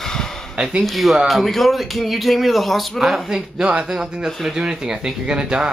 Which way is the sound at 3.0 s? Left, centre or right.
Centre.